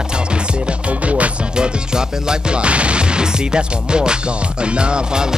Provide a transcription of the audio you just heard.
Town's considered a war zone. Brothers dropping like flies. You see, that's one more gone. A non-violent.